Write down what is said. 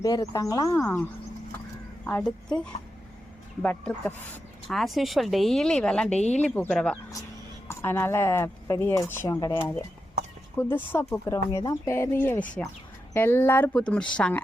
பேர் இருக்காங்களா? அடுத்து butter cuff. As usual daily இவெல்லாம் டெய்லி பூக்கிறவா, அதனால் பெரிய விஷயம் கிடையாது. புதுசாக பூக்கிறவங்க தான் பெரிய விஷயம். எல்லோரும் பூத்து முடிச்சிட்டாங்க.